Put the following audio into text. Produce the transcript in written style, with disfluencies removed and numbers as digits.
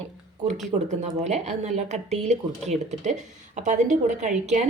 കുറുക്കി കൊടുക്കുന്ന പോലെ അത് നല്ല കട്ടിയിൽ കുറുക്കിയെടുത്തിട്ട് അപ്പോൾ അതിന്റെ കൂടെ കഴിക്കാൻ.